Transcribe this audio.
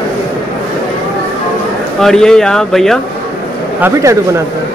और ये यहाँ भैया आप ही टैटू बनाते हैं?